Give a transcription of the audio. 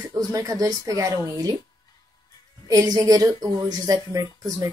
Os mercadores pegaram ele. Eles venderam o José para os